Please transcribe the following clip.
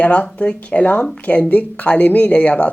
Yarattığı kelam kendi kalemiyle yarattığı.